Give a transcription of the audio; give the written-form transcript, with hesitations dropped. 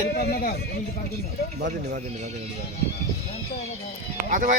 বাজেনি বাজেনি বাজেনি। আচ্ছা ভাই।